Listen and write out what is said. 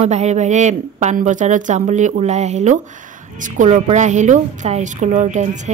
মই বাহিৰে বাহিৰে পাণবজাৰত যাম বুলি ওলাই আহিলোঁ। স্কুলৰ পৰা আহিলোঁ, তাইৰ স্কুলৰ ডেন্স।